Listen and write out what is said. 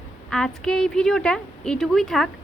আজকে এই ভিডিওটা এটুকুই থাক।